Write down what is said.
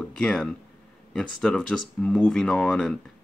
Again, instead of just moving on and